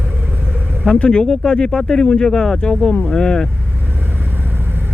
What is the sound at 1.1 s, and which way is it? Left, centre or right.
Speech, centre.